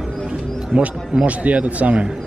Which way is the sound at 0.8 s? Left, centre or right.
Right.